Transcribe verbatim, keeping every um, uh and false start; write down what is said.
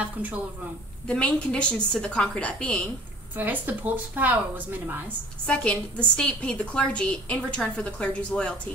Have control of Rome. The main conditions to the Concordat being: First, the Pope's power was minimized. Second, the state paid the clergy in return for the clergy's loyalty.